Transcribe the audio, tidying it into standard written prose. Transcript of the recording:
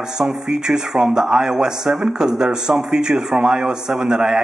Some features from the iOS 7, because there are some features from iOS 7 that I